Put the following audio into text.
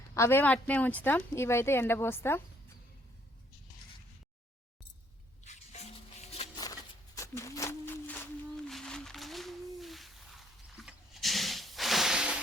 అవేం అట్నే ఉంచుతాం, ఇవైతే ఎండపోస్తాం.